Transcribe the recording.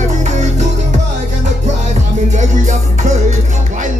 Every day to the right and the price. I'm in leg we have to pay. While